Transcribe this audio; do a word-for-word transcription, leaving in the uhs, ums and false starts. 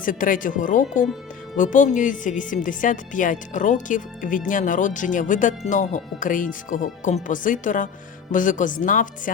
Третього року виповнюється вісімдесят п'ять років від дня народження видатного українського композитора, музикознавця.